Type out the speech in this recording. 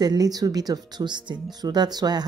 A little bit of toasting, so that's why I